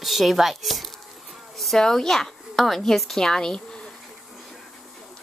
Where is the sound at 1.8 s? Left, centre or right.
Centre.